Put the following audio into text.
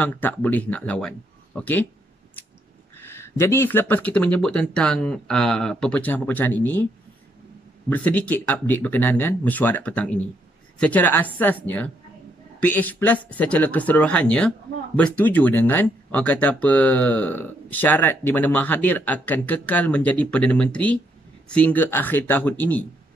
Tak boleh nak lawan. Okey. Jadi selepas kita menyebut tentang perpecahan-perpecahan ini, bersedikit update berkenaan dengan mesyuarat petang ini. Secara asasnya, PH Plus secara keseluruhannya bersetuju dengan orang kata apa syarat di mana Mahathir akan kekal menjadi Perdana Menteri sehingga akhir tahun ini.